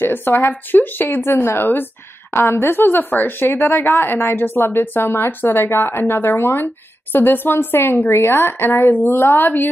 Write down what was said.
So I have two shades in those. This was the first shade that I got, and I just loved it so much that I got another one. So this one's Sangria, and I love